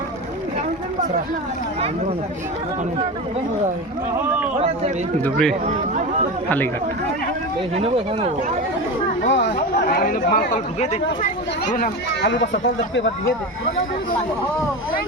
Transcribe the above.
Dhubri Kalighat. মাল ঢুকে দে, আলু বস্তা তল দে, পেপার ঢুকে দে।